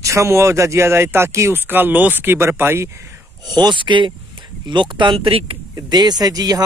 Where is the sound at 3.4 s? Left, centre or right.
Right.